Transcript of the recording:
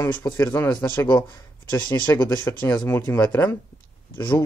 Już potwierdzone z naszego wcześniejszego doświadczenia z multimetrem.